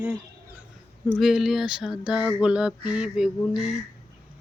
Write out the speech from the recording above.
Ruellia সাদা, গোলাপি, বেগুনি।